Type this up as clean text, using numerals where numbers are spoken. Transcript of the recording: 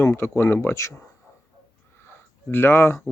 Ньому такого не бачу. Для